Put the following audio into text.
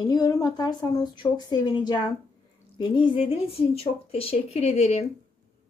Yorum atarsanız çok sevineceğim. Beni izlediğiniz için çok teşekkür ederim.